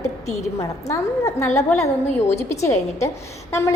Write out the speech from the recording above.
തിരുമ്മണം. നല്ലപോലെ അതൊന്ന് യോജിപ്പിച്ച് കഴിഞ്ഞിട്ട് നമ്മൾ.